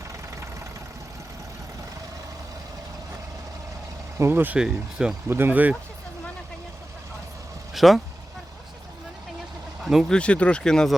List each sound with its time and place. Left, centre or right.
4.2 s speech: right
4.5 s speech: centre
5.3 s speech: right
7.7 s speech: centre
9.8 s speech: centre
10.1 s speech: centre